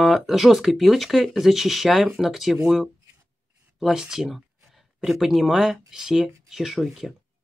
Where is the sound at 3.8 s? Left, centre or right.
Centre.